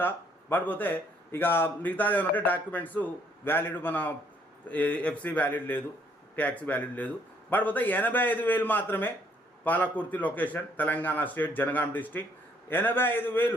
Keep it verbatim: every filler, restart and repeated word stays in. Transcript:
But పోతే ఇక మిగతా ఏమంటే డాక్యుమెంట్స్ వ్యాలిడ్, మన ఎఫ్సి వ్యాలిడ్ లేదు, ట్యాక్స్ వ్యాలిడ్ లేదు. బట్ పోతే ఎనభై ఐదు వేలు మాత్రమే. Palakurthi location, Telangana state, Jangaon district, ఎనభై ఐదు వేలు.